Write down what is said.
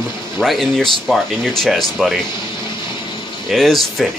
Right in your spark, in your chest, buddy. It is finished.